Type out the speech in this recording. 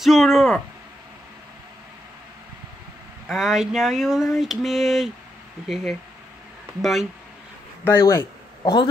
Shut up! I know you like me. Bye. By the way, all the